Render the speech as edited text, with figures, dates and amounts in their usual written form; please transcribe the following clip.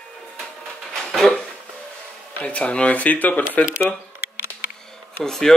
Ahí está, nuevecito, perfecto. Funciona.